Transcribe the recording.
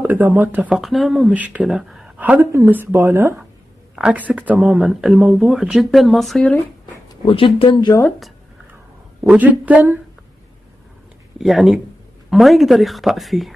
إذا ما اتفقنا مو مشكلة. هذا بالنسبة له عكسك تماما، الموضوع جدا مصيري وجدا جاد وجدا يعني ما يقدر يخطأ فيه.